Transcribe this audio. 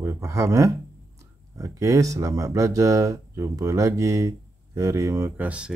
Boleh faham ya? Okey, selamat belajar. Jumpa lagi. Terima kasih.